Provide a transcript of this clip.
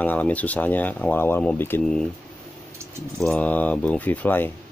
Ngalamin susahnya awal-awal mau bikin burung Vfly.